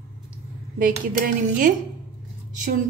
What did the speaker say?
ಬೇಕಿದ್ದರೆ ನಿಮಗೆ ಶುಂಠಿ.